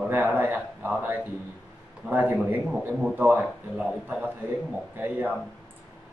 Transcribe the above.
Ra ở đây ha. Ở đây thì mình gắn một cái motor này, thì là chúng ta có thể gắn một cái.